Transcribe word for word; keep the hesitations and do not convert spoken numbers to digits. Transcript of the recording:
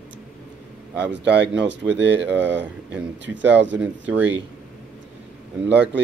I was diagnosed with it uh, in two thousand three, and luckily